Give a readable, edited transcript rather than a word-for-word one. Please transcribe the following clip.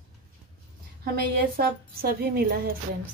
हमें ये सब सभी मिला है फ्रेंड्स।